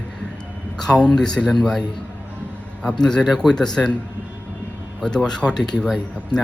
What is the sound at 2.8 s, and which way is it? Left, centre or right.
A man's voice, centre.